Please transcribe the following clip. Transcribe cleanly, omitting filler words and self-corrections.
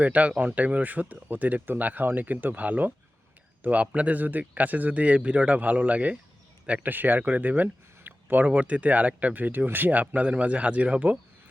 এটা অন টাইমের ওষুধ, অতিরিক্ত না খাওয়ানো কিন্তু ভালো। তো আপনাদের কাছে যদি এই ভিডিওটা ভালো লাগে একটা শেয়ার করে দেবেন। পরবর্তীতে আরেকটা ভিডিও নিয়ে আপনাদের মাঝে হাজির হব।